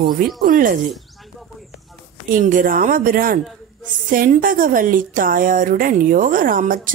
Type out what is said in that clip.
கோவில் உள்ளது. இங்கு ராமபிரான் செண்பகவல்லி தாயாருடன் யோக.